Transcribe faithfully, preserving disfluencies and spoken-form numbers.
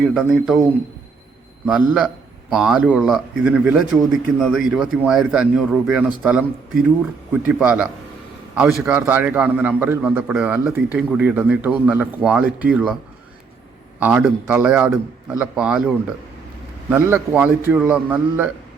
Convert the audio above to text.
ഇടനീട്ടവും നല്ല പാലുമുള്ള ഇതിന് വില ചോദിക്കുന്നത് ഇരുപത്തി മൂവായിരത്തി അഞ്ഞൂറ് രൂപയാണ്. സ്ഥലം തിരൂർ കുറ്റിപ്പാല. ആവശ്യക്കാർ താഴെ കാണുന്ന നമ്പറിൽ ബന്ധപ്പെടുക. നല്ല തീറ്റയും കൂടി ഇടനീട്ടവും നല്ല ക്വാളിറ്റിയുള്ള ആടും തള്ളയാടും നല്ല പാലുമുണ്ട്. നല്ല ക്വാളിറ്റിയുള്ള നല്ല.